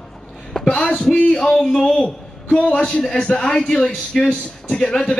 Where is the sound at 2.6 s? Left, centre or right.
Left.